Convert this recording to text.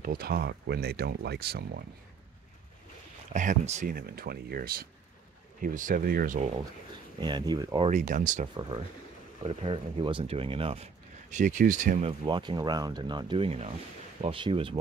People talk when they don't like someone. I hadn't seen him in 20 years. He was 70 years old, and he had already done stuff for her, but apparently he wasn't doing enough. She accused him of walking around and not doing enough, while she was